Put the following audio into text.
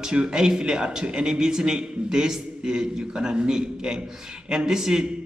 To affiliate to any business, this you're gonna need, okay? And this is.